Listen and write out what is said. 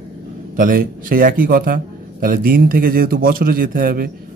তাহলে সেই একই কথা, তাহলে দিন থেকে যেহেতু বছরে যেতে হবে।